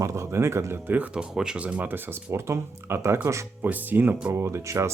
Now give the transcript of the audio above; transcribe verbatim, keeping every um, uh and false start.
Смарт-годинника для тих, хто хоче займатися спортом, а також постійно проводить час.